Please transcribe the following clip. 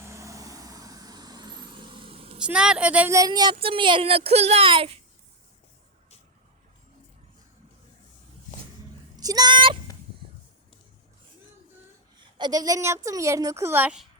Çınar, ödevlerini yaptın mı? Yarın okul var. Çınar! Ödevlerini yaptın mı? Yarın okul var.